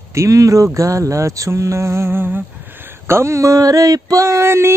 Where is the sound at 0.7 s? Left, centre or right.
Right.